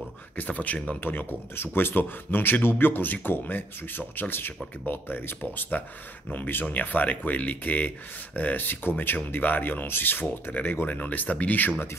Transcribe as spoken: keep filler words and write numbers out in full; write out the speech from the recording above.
Che sta facendo Antonio Conte. Su questo non c'è dubbio, così come sui social, se c'è qualche botta e risposta, non bisogna fare quelli che eh, siccome c'è un divario non si sfotte, le regole non le stabilisce una tifoseria.